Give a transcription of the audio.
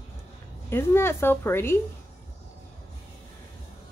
Isn't that so pretty?